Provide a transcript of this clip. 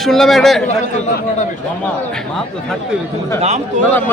শুনলাম একটা।